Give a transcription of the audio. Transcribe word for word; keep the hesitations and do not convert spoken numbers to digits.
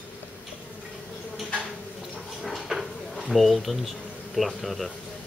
Mauldin's Blackadder.